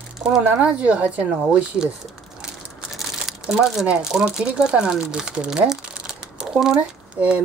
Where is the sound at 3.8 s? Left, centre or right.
Centre.